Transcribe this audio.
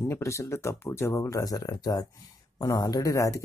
అన్ని ప్రశ్నలు తప్పు జవాబులు రాశారు. మనం ఆల్రెడీ రాధిక.